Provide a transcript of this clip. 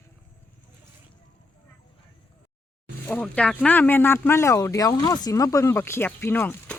ออกจากหน้าแม่นัดมาแล้ว เดี๋ยวเฮาสิมาเบิ่งบักเขียบพี่น้อง